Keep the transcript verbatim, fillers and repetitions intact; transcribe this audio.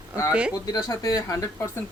আর প্রতিটার সাথে hundred percent.